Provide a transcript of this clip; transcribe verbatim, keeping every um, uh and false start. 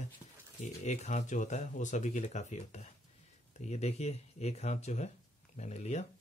कि एक हाथ जो होता है वो सभी के लिए काफ़ी होता है। तो ये देखिए, एक हाथ जो है मैंने लिया।